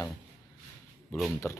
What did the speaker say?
Belum.